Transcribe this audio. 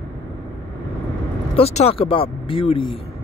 Let's talk about beauty.